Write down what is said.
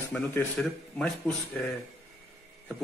Mas no terceiro é mais é.